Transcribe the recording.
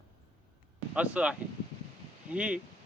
असं आहे. ही.